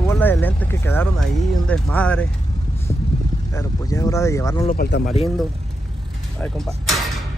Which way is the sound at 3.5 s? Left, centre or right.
Centre.